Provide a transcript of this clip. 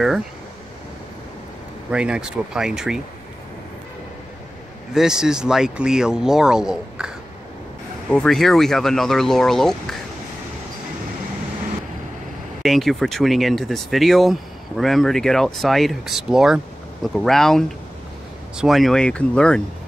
Right next to a pine tree. This is likely a laurel oak. Over here we have another laurel oak. Thank you for tuning into this video. Remember to get outside, explore, look around. It's one way you can learn.